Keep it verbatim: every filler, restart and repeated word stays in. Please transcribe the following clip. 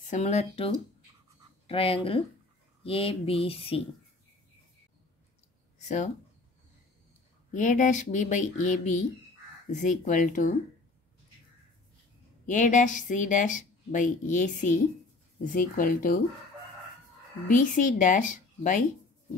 Similar to triangle A B C. So A dash B by A B is equal to A dash C dash by A C is equal to B C dash by.